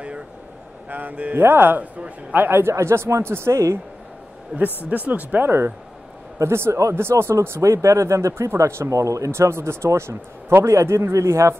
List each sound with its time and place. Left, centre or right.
0.8 s speech: right
1.3 s speech: right
2.3 s speech: right
2.7 s speech: right
4.5 s speech: right
6.3 s speech: right
7.0 s speech: right